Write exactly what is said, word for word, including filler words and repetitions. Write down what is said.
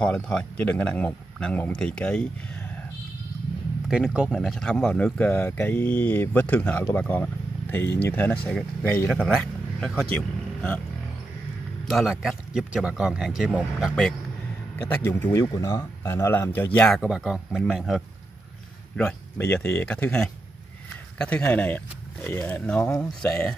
Thoa lên thôi chứ đừng có nặn mụn. Nặn mụn thì cái cái nước cốt này nó sẽ thấm vào nước cái vết thương hở của bà con, thì như thế nó sẽ gây rất là rát, rất khó chịu. Đó. Đó là cách giúp cho bà con hạn chế mụn. Đặc biệt cái tác dụng chủ yếu của nó là nó làm cho da của bà con mịn màng hơn. Rồi bây giờ thì cách thứ hai. Cách thứ hai này thì nó sẽ